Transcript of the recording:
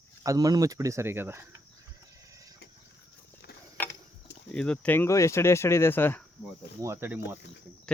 ಅದು ಮಣ್ಣು ಮುಚ್ಚಿಬಿಡಿ ಸರ್. ಈಗ ಅದು ಇದು ತೆಂಗು ಎಷ್ಟಡಿ ಎಷ್ಟಡಿ ಇದೆ ಸರ್? 30 ಅಡಿ 30 ಅಡಿ.